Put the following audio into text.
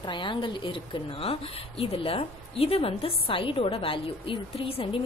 Triangle இருக்குன்னா இதில் இது வந்து சைடோட வேல்யூ, இது 3 சென்டிமீட்டர்.